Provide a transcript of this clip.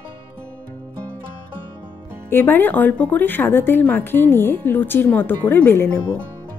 এবারে অল্প করে সাদা তেল মাখিয়ে নিয়ে লুচির মতো করে বেলে নেব।